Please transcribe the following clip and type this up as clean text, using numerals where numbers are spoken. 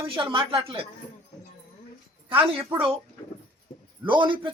విషయాలు మాట్లాడలేదు. కానీ ఇప్పుడు లోన్.